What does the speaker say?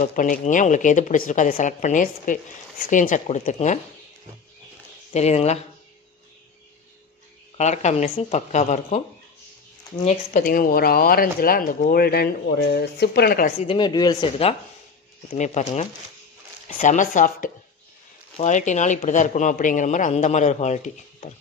Work பண்ணிக்கோங்க. உங்களுக்கு எது பிடிச்சிருக்கோ அதை செலக்ட் பண்ணி ஸ்க்ரீன்ஷாட் கொடுத்துக்குங்க. தெரியுதுங்களா? கலர் காம்பினேஷன் பக்காவாக இருக்கும். நெக்ஸ்ட் பார்த்தீங்கன்னா ஒரு ஆரஞ்சில் அந்த கோல்டன் ஒரு சூப்பரான கலர்ஸ். இதுவுமே டூயல் செட் தான். இதுவுமே பாருங்கள், செம சாஃப்ட் குவாலிட்டினாலும் இப்படி தான் இருக்கணும் அப்படிங்கிற மாதிரி அந்த மாதிரி ஒரு குவாலிட்டி.